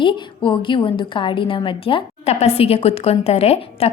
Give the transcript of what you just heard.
ಹೋಗಿ ಒಂದು ಕಾಡಿನ ಮಧ್ಯ ತಪಸ್ಸಿಗೆ ಕುತ್ಕೊತಾರೆ.